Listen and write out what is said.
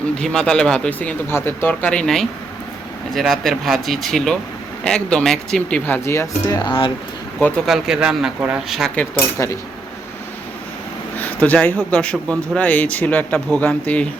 ধিমা তালে ভাত হয়েছে, কিন্তু ভাতের তরকারি নাই। এই যে রাতের ভাজি ছিল, একদম এক চিমটি ভাজি আছে, আর গতকালকে রান্না করা শাকের তরকারি। তো যাই হোক দর্শক বন্ধুরা, এই ছিল একটা ভোগান্তি।